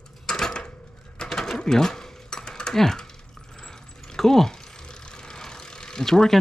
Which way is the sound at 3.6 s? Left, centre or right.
Centre.